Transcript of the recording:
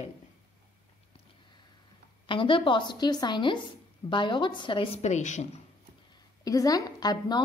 Another positive sign is Biot's respiration. It is an abnormal